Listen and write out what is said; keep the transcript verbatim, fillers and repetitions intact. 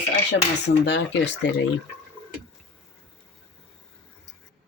Aşamasında göstereyim.